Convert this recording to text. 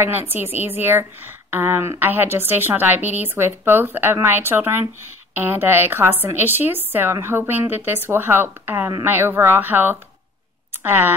Pregnancies easier. I had gestational diabetes with both of my children, and it caused some issues, so I'm hoping that this will help my overall health.